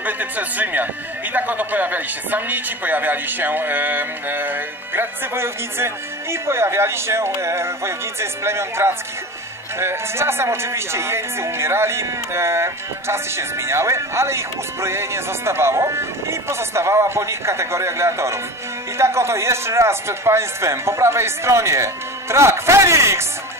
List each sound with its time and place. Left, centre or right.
0.0 s a man's voice: right